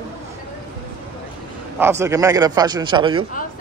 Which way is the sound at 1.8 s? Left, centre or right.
Centre.